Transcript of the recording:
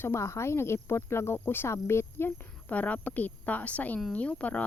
Sa bahay, nag-effort talaga ako sabit yan para pakita sa inyo, para.